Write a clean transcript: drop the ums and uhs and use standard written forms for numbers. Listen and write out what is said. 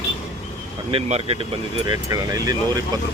ಹಣ್ಣಿನ ಮಾರ್ಕೆಟಿಗೆ ಬಂದಿದ್ವಿ, ರೇಟ್ ಕೇಳೋಣ. ಇಲ್ಲಿ 120.